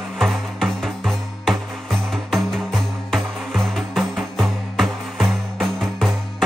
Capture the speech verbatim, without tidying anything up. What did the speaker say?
(no speech)